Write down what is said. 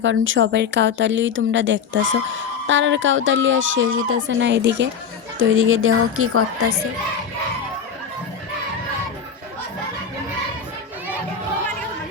কারণ সবাই কাউতালি তোমরা দেখতাছো, তার কাউতালি আর শেষ হইতাছে না এদিকে। তো এদিকে দেখো কি করতেছে।